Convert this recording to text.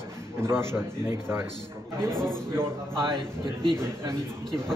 In Russia, naked eyes. Your eye get bigger and it became.